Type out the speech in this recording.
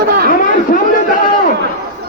আমার সামনে দাঁড়াও।